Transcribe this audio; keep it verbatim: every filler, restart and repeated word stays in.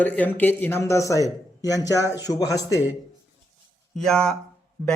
M के इनामदार साहेब यांच्या शुभ हस्ते या.